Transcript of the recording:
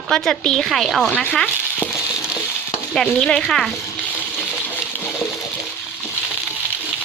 ก็จะตีไข่ออกนะคะ แบบนี้เลยค่ะ